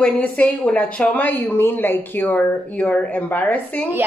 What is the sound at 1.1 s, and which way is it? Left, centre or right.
Speech, left.